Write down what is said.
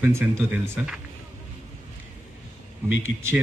Expense ఎంతో తెలుసా? మీకు ఇచ్చే.